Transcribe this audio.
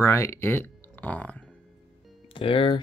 Try it on. There.